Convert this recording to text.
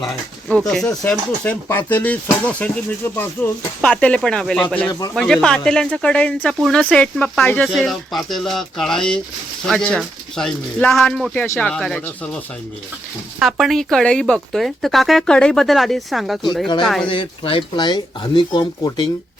आहे. तसं same to same पातेली 16 सेंटीमीटर पासून. पातेले पण अवेलेबल आहे. पातेले पण म्हणजे available आहे. पातेल्यांचा, कढईंचा पूर्ण सेट पाहिजे असेल. पातेला, कढाई सगळे साईज मिळेल. लहान मोठे असे आकाराचे. लहान मोठ्या सर्व साईज मिळेल. आपण ही कढई बघतोय, तर काका, या कढईबद्दल आधी सांगा ही थोडं, हे काय? कढाईमध्ये ट्रायप्लाय हनीकॉम coating.